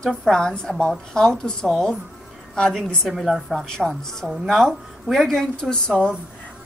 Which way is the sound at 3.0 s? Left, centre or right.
Centre.